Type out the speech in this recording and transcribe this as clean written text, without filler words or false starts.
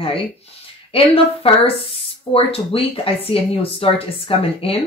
Okay. In the first fourth week, I see a new start is coming in.